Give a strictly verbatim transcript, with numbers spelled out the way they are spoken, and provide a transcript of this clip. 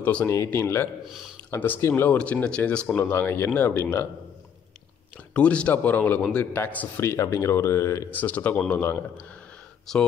Thousand எயிட்டீனில் அந்த ஸ்கீமில் ஒரு சின்ன சேஞ்சஸ் கொண்டு வந்தாங்க. என்ன அப்படின்னா, டூரிஸ்ட்டாக போகிறவங்களுக்கு வந்து டேக்ஸ் ஃப்ரீ அப்படிங்கிற ஒரு சிஸ்டத்தை கொண்டு வந்தாங்க. ஸோ.